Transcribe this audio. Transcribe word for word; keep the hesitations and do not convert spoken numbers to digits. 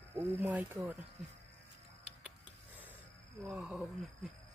Oh my god. Wow.